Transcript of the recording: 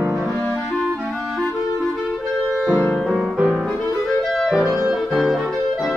(no speech)